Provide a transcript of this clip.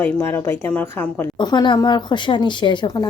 আর বাইতে আমার কাম করলে। অখন আমার কষানি শেষ, অখন।